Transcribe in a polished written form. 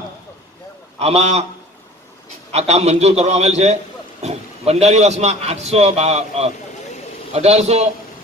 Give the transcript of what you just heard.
આમાં આ કામ મંજૂર કરવામાં આવેલ છે. ભંડારીવાસમાં 800 1800.